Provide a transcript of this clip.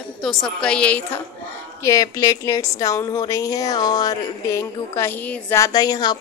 तो सबका यही था कि प्लेटलेट्स डाउन हो रही हैं और डेंगू का ही ज़्यादा यहाँ।